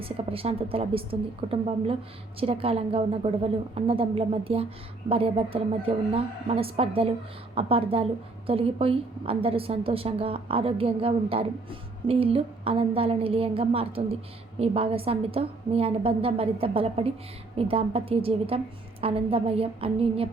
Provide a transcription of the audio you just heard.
మానసిక ప్రశాంతత లభిస్తుంది. కుటుంబంలో చిరకాలంగా ఉన్న గొడవలు, అన్నదమ్ముల మధ్య, భార్యాభర్తల మధ్య ఉన్న మనస్పర్ధలు, అపార్థాలు తొలగిపోయి అందరూ సంతోషంగా, ఆరోగ్యంగా ఉంటారు. మీ ఇల్లు ఆనందాల నిలయంగా మారుతుంది. మీ భాగస్వామితో మీ అనుబంధం మరింత బలపడి మీ దాంపత్య జీవితం ఆనందమయం, అన్యోన్య.